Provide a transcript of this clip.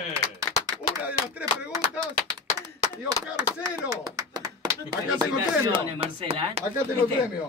Una de las tres preguntas y Oscar cero. Acá tengo el premio. Marcela, ¿eh? Acá tengo el premio.